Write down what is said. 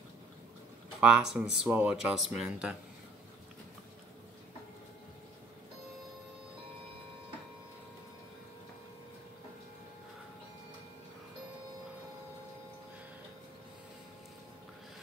Fast and slow adjustment.